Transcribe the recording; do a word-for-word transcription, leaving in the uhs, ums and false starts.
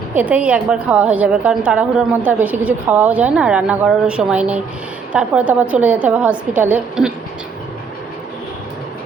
এতেই একবার খাওয়া হয়ে যাবে, কারণ তাড়াহুড়োর মধ্যে আর বেশি কিছু খাওয়াও যায় না, রান্না করারও সময় নেই। তারপরে তো আবার চলে যেতে হবে হসপিটালে।